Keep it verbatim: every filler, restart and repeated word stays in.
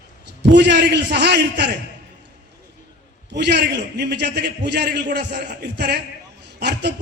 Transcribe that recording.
ಪೂಜಾರಿಗಳು ಸಹ ಇರ್ತಾರೆ. ಪೂಜಾರಿಗಳು ನಿಮ್ಮ ಜೊತೆಗೆ ಪೂಜಾರಿಗಳು ಕೂಡ ಸಹ ಇರ್ತಾರೆ. ಅರ್ಥ.